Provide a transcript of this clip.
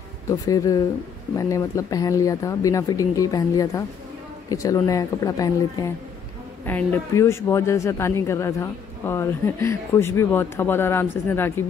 तो फिर मैंने मतलब पहन लिया था, बिना फिटिंग के ही पहन लिया था कि चलो नया कपड़ा पहन लेते हैं। एंड पीयूष बहुत ज़्यादा शैतानी कर रहा था और खुश भी बहुत था, बहुत आराम से इसने राखी।